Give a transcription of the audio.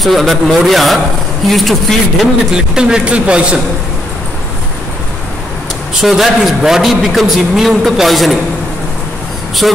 That Mourya, he used to feed him with little, little poison, so that his body becomes immune to poisoning. So